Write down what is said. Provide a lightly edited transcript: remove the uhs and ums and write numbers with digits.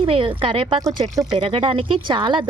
కరివేపాకు చెట్టు పెరగడానికి చాలా.